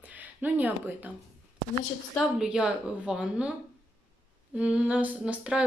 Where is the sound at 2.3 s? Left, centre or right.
Centre.